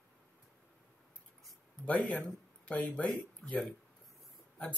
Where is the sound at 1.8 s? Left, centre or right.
Left.